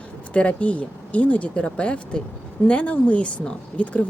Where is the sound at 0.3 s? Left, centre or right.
Left.